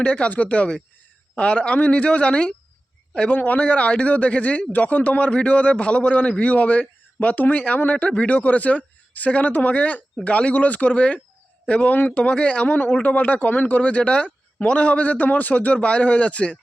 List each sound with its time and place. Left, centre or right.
0.0 s a man's voice: left
3.3 s a man's voice: left